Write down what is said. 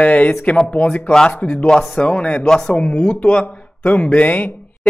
Esquema Ponzi clássico de doação, né? Doação mútua também.